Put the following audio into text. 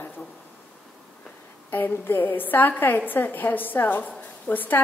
And the Sarkha herself was